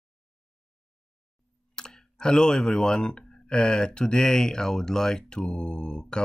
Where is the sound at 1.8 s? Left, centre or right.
Centre.